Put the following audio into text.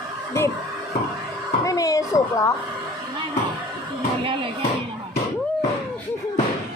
ดิบ ไม่มีสุกเหรอ ไม่ค่ะหมดแล้วเหลือแค่นี้นะคะ